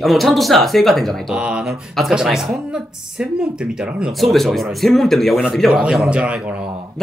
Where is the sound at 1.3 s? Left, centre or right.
Centre.